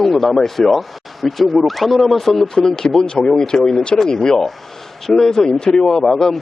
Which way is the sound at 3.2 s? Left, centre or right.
Left.